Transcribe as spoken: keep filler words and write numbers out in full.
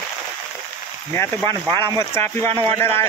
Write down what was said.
મેં તો બાન ભાડામાં ચા પીવાનો ઓર્ડર આવ્યો.